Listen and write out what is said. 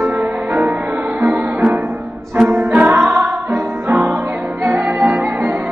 Chance to stop this song and dance.